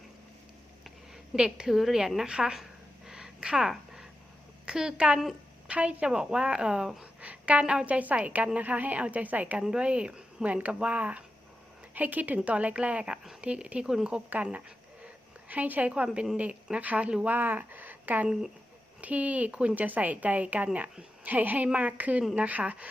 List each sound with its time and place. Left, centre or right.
1.5 s speech: centre
3.1 s a sound: centre
4.6 s a woman's voice: centre
6.1 s speech: centre
7.0 s a sound: right
7.6 s speech: centre
7.9 s speech: right
9.6 s speech: centre
15.0 s a sound: right
15.9 s speech: right
17.2 s speech: right
21.2 s speech: right